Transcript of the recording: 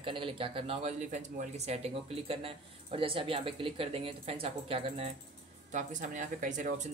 करने के लिए क्या करना होगा, इसलिए फ्रेंड्स मोबाइल की सेटिंग को क्लिक करना है और जैसे आप यहाँ पे क्लिक कर देंगे तो फ्रेंड्स आपको क्या करना है, तो आपके सामने यहाँ पे कई सारे ऑप्शन।